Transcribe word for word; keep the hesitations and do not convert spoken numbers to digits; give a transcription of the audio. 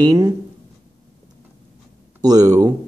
Green, blue,